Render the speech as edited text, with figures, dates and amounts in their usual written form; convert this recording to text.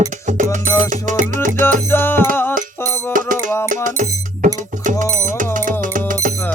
চন্দ্র সূর্য যত বড় আমার দুঃখ।